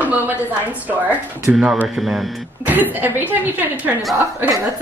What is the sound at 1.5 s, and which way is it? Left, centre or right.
Speech, centre.